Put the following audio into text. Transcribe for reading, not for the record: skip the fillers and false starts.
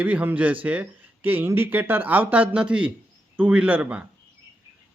એવી સમજે છે કે ઇન્ડિકેટર આવતા જ નથી ટુ વ્હીલરમાં.